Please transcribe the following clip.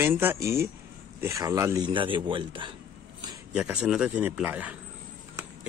Venta y dejarla linda de vuelta. Y acá se nota que tiene plaga.